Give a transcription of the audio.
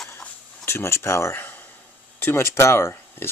Too much power. Too much power is